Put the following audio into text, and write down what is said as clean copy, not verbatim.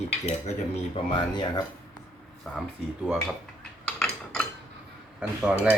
มีดแกะก็จะมีประมาณเนี้ยครับ3-4ตัวครับ ขั้นตอนแรก